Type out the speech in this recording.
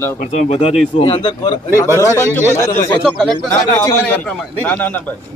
પણ તમે બધા જઈશું અમે. નહીં, બધા એ તો કલેક્ટર સાહેબ નક્કી કરે એ પ્રમાણે. ના ના ના ભાઈ.